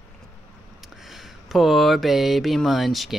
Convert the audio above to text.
Poor baby Munchkin.